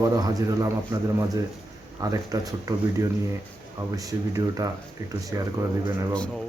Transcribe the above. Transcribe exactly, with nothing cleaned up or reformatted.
আবারও হাজির হলাম আপনাদের মাঝে আরেকটা ছোট্ট ভিডিও নিয়ে। অবশ্যই ভিডিওটা একটু শেয়ার করে দিবেন এবং।